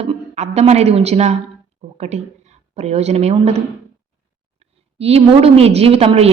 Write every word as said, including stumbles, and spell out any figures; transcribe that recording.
అద్దం అనేది ఉంచినా ఒకటి ప్రయోజనమే ఉండదు. ఈ మూడు మీ జీవితంలో.